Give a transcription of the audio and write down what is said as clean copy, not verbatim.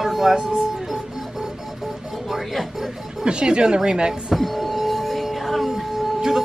Her glasses. How are you? She's doing the remix. They got 'em. Do the